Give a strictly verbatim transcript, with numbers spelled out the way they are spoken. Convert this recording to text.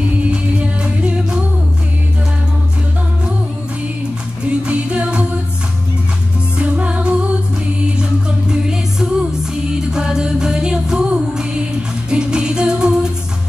Il y a eu du movie, de l'aventure dans le movie, une vie de route. Sur ma route, oui, je ne compte plus les soucis, de quoi devenir fou, oui, une vie de route.